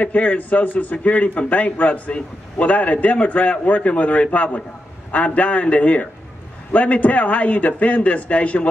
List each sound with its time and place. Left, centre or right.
0.0 s a man's voice: left